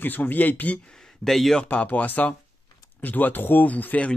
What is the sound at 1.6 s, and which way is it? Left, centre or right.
Speech, centre.